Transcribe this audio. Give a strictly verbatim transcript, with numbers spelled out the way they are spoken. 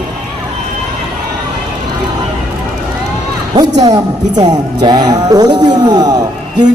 เฮ้ยแจม พี่แจม แจม โอ้แล้วยืนอยู่ยืน